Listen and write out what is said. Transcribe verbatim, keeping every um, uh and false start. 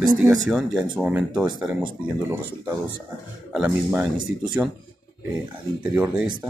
Investigación, ya en su momento estaremos pidiendo los resultados a, a la misma institución, eh, al interior de esta.